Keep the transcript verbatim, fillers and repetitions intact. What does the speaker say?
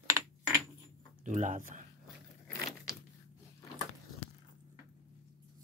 Do lado.